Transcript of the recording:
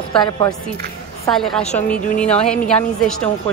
دختر پارسی سلیقه‌شو می‌دونین، هی می‌گم این زشته اون.